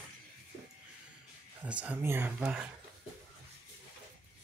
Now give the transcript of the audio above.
از همین اول.